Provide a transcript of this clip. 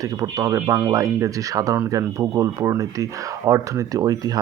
থেকে পড়তে হবে বাংলা, ইংরেজি, সাধারণ জ্ঞান, ভূগোল, পরিণতি, অর্থনীতি, ঐতিহাসিক।